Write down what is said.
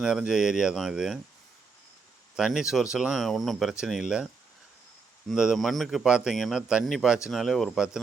நிறைஞ்ச ஏரியா தான் இது. தண்ணி சோர்ஸெல்லாம் ஒன்றும் பிரச்சனை இல்லை. இந்த மண்ணுக்கு பார்த்தீங்கன்னா தண்ணி பாய்ச்சினாலே ஒரு 10.